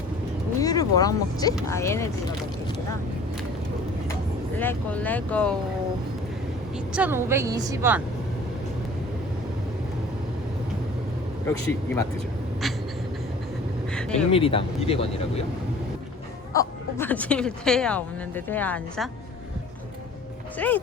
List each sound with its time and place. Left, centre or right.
0.6 s speech: centre
4.1 s speech: centre
6.9 s a woman's voice: centre
13.9 s a sound: centre
14.3 s speech: centre
16.5 s speech: centre
20.6 s speech: centre